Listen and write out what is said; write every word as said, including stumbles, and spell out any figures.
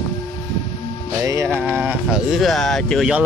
Để thử chưa gió.